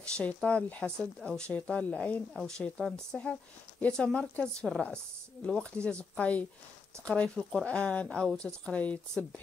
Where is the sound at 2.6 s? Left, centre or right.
Centre.